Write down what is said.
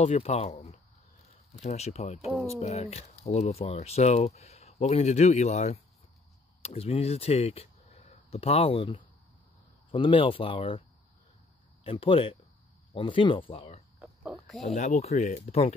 Of your pollen. I can actually probably pull this back a little bit farther. So what we need to do, Eli, is we need to take the pollen from the male flower and put it on the female flower. Okay. And that will create the pumpkin.